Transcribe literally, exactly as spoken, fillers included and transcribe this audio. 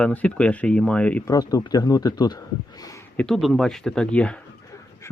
Сітку я ще її маю, і просто обтягнути тут. І тут, он, бачите, так є.